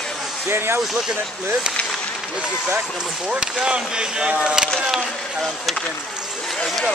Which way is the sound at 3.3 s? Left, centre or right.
Centre.